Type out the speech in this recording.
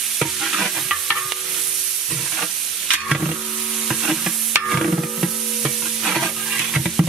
(no speech)